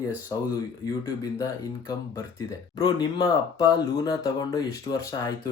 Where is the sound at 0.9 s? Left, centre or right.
Centre.